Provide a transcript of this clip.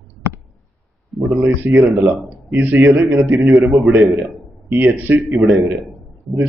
ഇവിടെയുള്ള ഈ Cl ഉണ്ടല്ലോ, ഈ Cl ഇങ്ങനെ തിരിഞ്ഞു വരുമ്പോൾ ഇവിടെ വരിക, ഈ H ഇവിടെ വരിക. ഇത്.